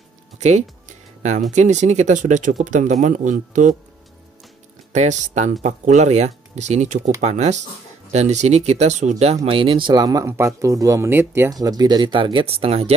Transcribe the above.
Oke. Nah, mungkin di sini kita sudah cukup teman-teman untuk tes tanpa cooler ya. Di sini cukup panas dan di sini kita sudah mainin selama 42 menit ya, lebih dari target setengah jam.